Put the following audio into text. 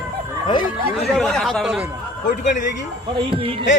এই কি হাত পাবে না। ওইটুকানি দেখি।